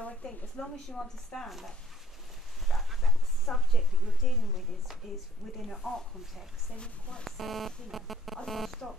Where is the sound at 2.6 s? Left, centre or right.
Centre.